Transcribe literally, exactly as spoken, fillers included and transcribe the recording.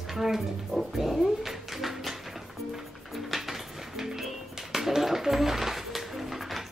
Hard to open. Can you open it?